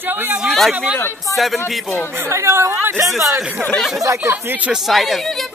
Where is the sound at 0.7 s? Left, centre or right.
Centre.